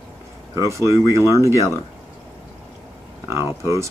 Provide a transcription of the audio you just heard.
Hopefully we can learn together. I'll post